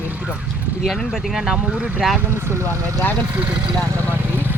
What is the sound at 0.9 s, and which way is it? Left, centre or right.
Speech, centre.